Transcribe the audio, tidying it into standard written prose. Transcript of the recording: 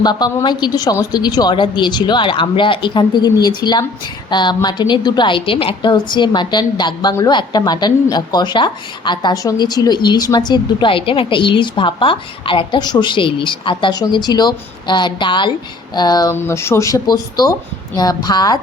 বাপ্পা মামাই কিন্তু সমস্ত কিছু অর্ডার দিয়েছিল। আর আমরা এখান থেকে নিয়েছিলাম মাটনের দুটো আইটেম, একটা হচ্ছে মাটন ডাকবাংলো, একটা মাটন কষা, আর তার সঙ্গে ছিল ইলিশ মাছের দুটো আইটেম, একটা ইলিশ ভাপা আর একটা সর্ষে ইলিশ, আর তার সঙ্গে ছিল ডাল, সর্ষে পোস্ত, ভাত।